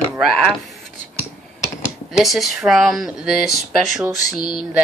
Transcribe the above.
Raft. This is from the special scene.